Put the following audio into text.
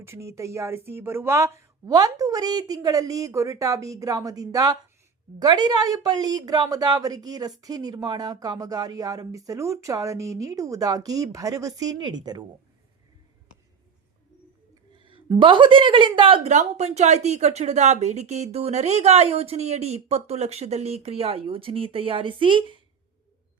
ಯೋಜನೆ ತಯಾರಿಸಿ ಬರುವ 1.5 ತಿಂಗಳಲ್ಲಿ ಗೊರಟಾಬಿ ಗ್ರಾಮದಿಂದ ಗಡಿರಾಯಪಳ್ಳಿ ಗ್ರಾಮದವರೆಗೆ ರಸ್ತೆ ನಿರ್ಮಾಣ ಕಾಮಗಾರಿ ಆರಂಭಿಸಲು ಚಾಲನೆ ನೀಡುವುದಾಗಿ ಭರವಸೆ ನೀಡಿದರು. ಬಹುದಿನಗಳಿಂದ ಗ್ರಾಮ ಪಂಚಾಯಿತಿ ಕಟ್ಟಡದ ಬೇಡಿಕೆ ಇದ್ದು, ನರೇಗಾ ಯೋಜನೆಯಡಿ 20 ಲಕ್ಷದಲ್ಲಿ ಕ್ರಿಯಾ ಯೋಜನೆ ತಯಾರಿಸಿ.